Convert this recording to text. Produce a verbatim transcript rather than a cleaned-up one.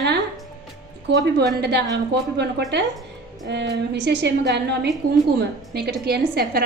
කෝපි බොන්න කෝපි බොනකොට විශේෂයෙන්ම ගන්නවා මේ කුංකුම. මේකට කියන්නේ සැෆරන්.